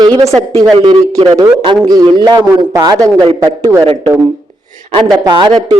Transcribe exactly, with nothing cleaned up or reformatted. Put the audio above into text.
தெய்வ சக்திகள் இருக்கிறதோ அங்கு எல்லாம் உன் பாதங்கள் பட்டு வரட்டும். அந்த பாதத்தை.